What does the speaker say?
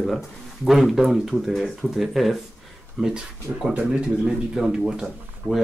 Going down to the earth might contaminate with maybe groundwater. Where